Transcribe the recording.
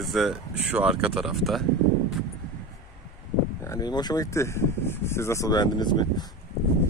De şu arka tarafta. Yani benim hoşuma gitti. Siz nasıl, beğendiniz mi?